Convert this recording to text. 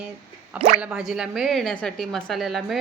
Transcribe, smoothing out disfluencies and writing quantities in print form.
आपल्याला भाजीला मेळ येण्यासाठी, मसाल्याला मेळ.